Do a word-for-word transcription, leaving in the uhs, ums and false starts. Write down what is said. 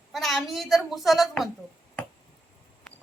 पण आम्ही तर मुसलच म्हणतो.